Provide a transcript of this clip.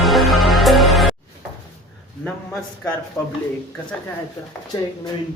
नमस्कार पब्लिक, कसं काय? तर आजच्या एक नवीन.